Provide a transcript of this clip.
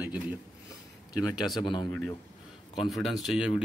के लिए कि मैं कैसे बनाऊँ वीडियो। कॉन्फिडेंस चाहिए वीडियो।